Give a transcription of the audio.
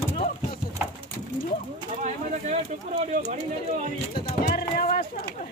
ٽڪرو ڏيو، گهڻي نه ڏيو.